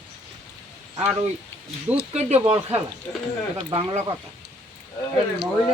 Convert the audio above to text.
আর ওই দুধ কেটে বল খেলা, এটা বাংলা কথা। মহিলা।